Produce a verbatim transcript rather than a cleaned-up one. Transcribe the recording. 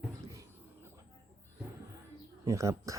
นี่ครับ